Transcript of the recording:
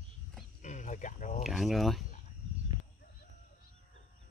Ừ, hơi cạn rồi. Cạn rồi.